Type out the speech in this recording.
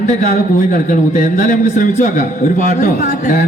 ആകെ പോയി കിടക്കണം മുത്ത. എന്തായാലും നമുക്ക് ശ്രമിച്ചു നോക്കാം ഒരു പാട്ടോ.